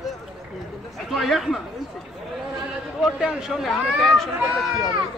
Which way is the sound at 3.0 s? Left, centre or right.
Centre.